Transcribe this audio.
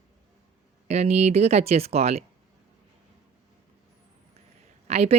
ఇలా నీట్గా కట్ చేసుకోవాలి. అయిపోయింది.